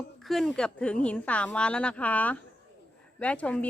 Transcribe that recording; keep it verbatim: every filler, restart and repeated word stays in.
ขึ้นเกือบถึงหินสามวาฬแล้วนะคะ แวะชมวิว